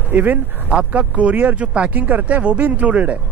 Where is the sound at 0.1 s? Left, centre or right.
Right.